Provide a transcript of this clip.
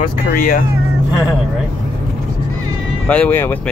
North Korea. Right? By the way, I'm with my